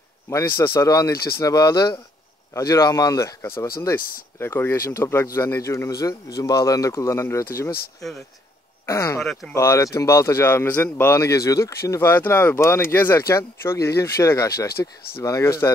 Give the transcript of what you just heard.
Manisa Saruhanlı ilçesine bağlı Hacı Rahmanlı kasabasındayız. Rekor gelişim toprak düzenleyici ürünümüzü üzüm bağlarında kullanan üreticimiz Evet. Fahrettin Baltacı. Fahrettin Baltacı abimizin bağını geziyorduk. Şimdi Fahrettin abi bağını gezerken çok ilginç bir şeyle karşılaştık. Siz bana gösterdiniz.